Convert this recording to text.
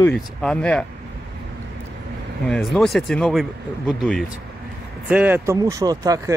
А не зносять і новий будують. Це тому, що так.